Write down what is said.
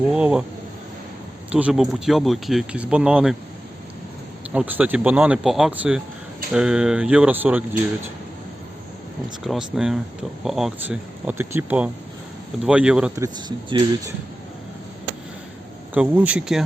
Гуава. Тоже, мабуть, яблуки якісь, банани. Вот, кстати, бананы по акции евро 49. Вот с красными то по акции. А такі по 2 евро 39. Кавунчики.